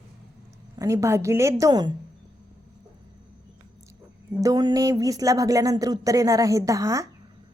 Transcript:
आणि भागिले 2. 2ने 20ला भागल्यानंतर उत्तर येणार आहे 10.